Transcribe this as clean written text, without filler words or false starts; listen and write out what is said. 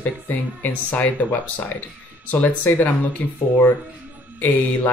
Thing inside the website. So let's say that I'm looking for a